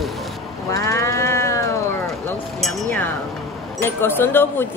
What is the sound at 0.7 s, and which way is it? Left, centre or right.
Livestock, centre.